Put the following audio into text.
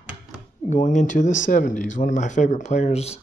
Going into the 70s, one of my favorite players